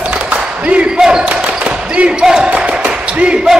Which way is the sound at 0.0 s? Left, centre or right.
Centre.